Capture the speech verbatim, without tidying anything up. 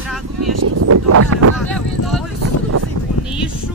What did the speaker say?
Drago mi je što smo dobili ovakav autobus u Nišu.